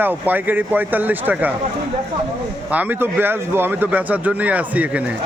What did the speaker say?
নাও, পাইকারি 45 টাকা। আমি তো বেচবো, আমি তো বেচার জন্যই আসি এখানে।